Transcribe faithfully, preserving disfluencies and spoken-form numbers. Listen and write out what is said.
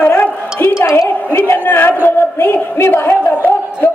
महाराज ठीक आहे, मी त्यांना आत बोलवत नाही, मी बाहेर जातो.